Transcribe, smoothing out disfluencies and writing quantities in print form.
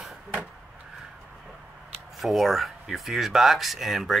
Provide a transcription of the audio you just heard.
For your fuse box and breaker.